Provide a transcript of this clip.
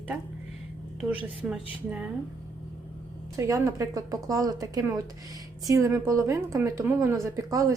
Дуже смачне. Я, наприклад, поклала такими от цілими половинками, тому воно запікалося.